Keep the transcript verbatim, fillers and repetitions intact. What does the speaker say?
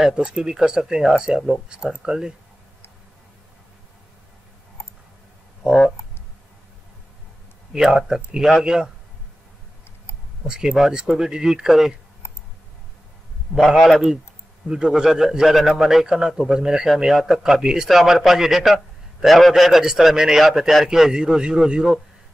है तो उसको भी कर सकते हैं। यहाँ से आप लोग इस तरह कर ले और यहाँ तक ये आ गया। उसके बाद इसको भी डिलीट करें। बहरहाल अभी वीडियो को ज़्यादा लंबा नहीं करना, तो बस मेरे ख्याल में यहाँ तक काफ़ी है। इस तरह हमारे पास ये डेटा तैयार हो जाएगा जिस तरह मैंने यहाँ पे तैयार किया है, zero zero zero.